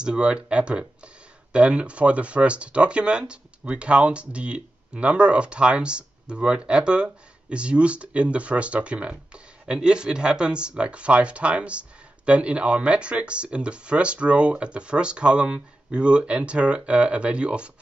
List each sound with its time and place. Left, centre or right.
0.0 s speech: right